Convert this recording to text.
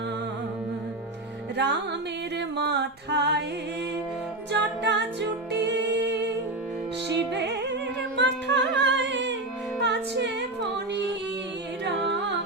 রামের মাথায় জটা জুটি, শিবের মাথায় আছে ফণি। রাম।